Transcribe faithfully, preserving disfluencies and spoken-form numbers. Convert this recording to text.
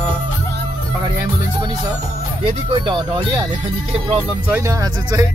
अगाडि एम्बुलेन्स पनि छ, यदि कोही ढ ढलिहाल्यो भने केही प्रब्लम छैन आज चाहिँ।